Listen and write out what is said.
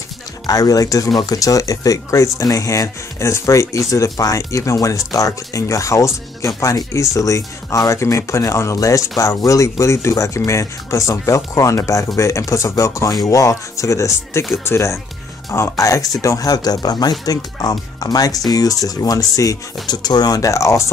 I really like this remote control. It fits great in the hand and it's very easy to find even when it's dark in your house. You can find it easily. I recommend putting it on the ledge, but I really, really do recommend putting some Velcro on the back of it and put some Velcro on your wall so you can just stick it to that. I actually don't have that, but I might actually use this. If you want to see a tutorial on that also.